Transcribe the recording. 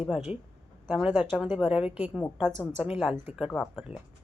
भाजी, त्यामुळे त्याच्यामध्ये बऱ्यापैकी एक मोठा चमचा मी लाल तिखट वापरलं आहे.